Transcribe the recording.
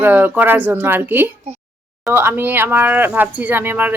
করার জন্য আর কি। তো আমি আমার ভাবছি যে আমি আমার